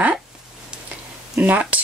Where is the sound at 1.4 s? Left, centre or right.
Right.